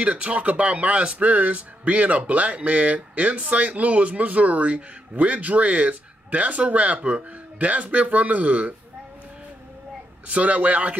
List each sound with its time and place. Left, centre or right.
0.0 s speech: right
10.2 s speech: right